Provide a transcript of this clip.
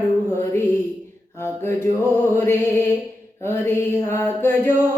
હરી હાકજો રે, હરી હાકજો.